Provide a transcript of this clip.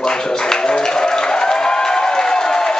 Manchester.